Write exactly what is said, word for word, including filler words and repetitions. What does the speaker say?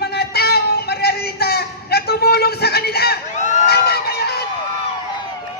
Mga taong margarita na tumulong sa kanila. Tama ba yun?